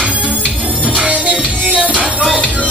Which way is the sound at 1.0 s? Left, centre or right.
Right.